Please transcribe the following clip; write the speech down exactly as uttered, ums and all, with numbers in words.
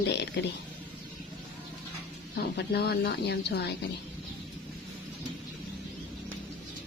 แดดก็ดิ ห้องพัดนอนเนาะยามสายก็ดิ